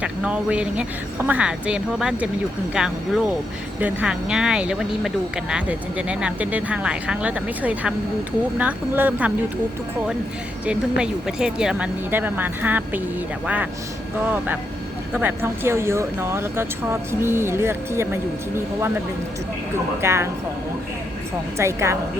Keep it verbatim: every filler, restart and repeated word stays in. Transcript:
จากนอร์เวย์อะไรเงี้ยเขามาหาเจนเพราะว่าบ้านเจนมันอยู่กึ่งกลางของยุโรปเดินทางง่าย แล้ววันนี้มาดูกันนะ เดี๋ยวเจนจะแนะนำเจนเดินทางหลายครั้งแล้วแต่ไม่เคยทำ YouTube นะเพิ่งเริ่มทำ YouTube ทุกคน เจนเพิ่งมาอยู่ประเทศเยอรมนีได้ประมาณ ห้า ปี แต่ว่าก็แบบก็แบบท่องเที่ยวเยอะเนาะแล้วก็ชอบที่นี่เลือกที่จะมาอยู่ที่นี่ เพราะว่ามันเป็นจุดกึ่งกลางของของใจกลางของยุ